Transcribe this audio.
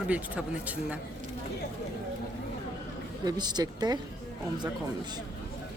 Bir kitabın içinde. Ve bir çiçek de omza konmuş.